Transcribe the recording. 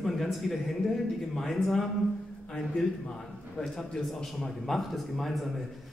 Man ganz viele Hände, die gemeinsam ein Bild malen. Vielleicht habt ihr das auch schon mal gemacht, das gemeinsame